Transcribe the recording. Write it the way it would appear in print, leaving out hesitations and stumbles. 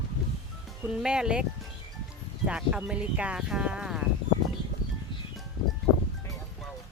คุณแม่เล็ก จากอเมริกาค่ะ